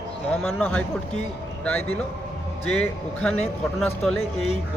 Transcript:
মহামান্য হাইকোর্ট কি রায় দিল যে ওখানে ঘটনাস্থলে এই